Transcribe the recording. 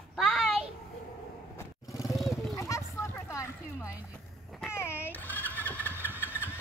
Bye. I have slippers on too, mind you. Hey.